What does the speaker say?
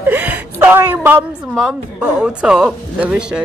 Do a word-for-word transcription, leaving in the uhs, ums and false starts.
Sorry, mum's mum's bottle top. Let me show.